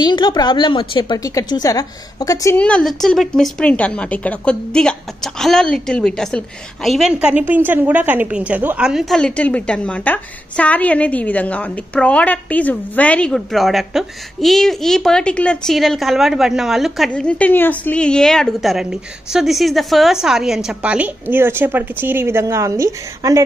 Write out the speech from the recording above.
దీంట్లో ప్రాబ్లం వచ్చేప్పటికి ఇక్కడ చూసారా, ఒక చిన్న little bit misprint అనమాట. ఇక్కడ కొద్దిగా చాలా లిటిల్ బిట్, అసలు ఈవెన్ కనిపించని కూడా కనిపించదు, అంత లిటిల్ బిట్ అనమాట. శారీ అనేది ఈ విధంగా ఉంది. Product is very good product. ఈ పర్టికులర్ చీరలకు అలవాటు పడిన వాళ్ళు కంటిన్యూస్లీ ఏ అడుగుతారండి. So this is the first sari అని చెప్పాలి. ఇది వచ్చేప్పటికి చీర ఈ విధంగా ఉంది. అండ్.